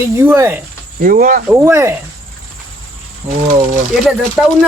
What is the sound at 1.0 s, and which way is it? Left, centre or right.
Speech, right.